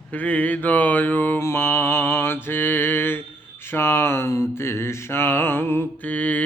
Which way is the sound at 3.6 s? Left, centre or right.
Left.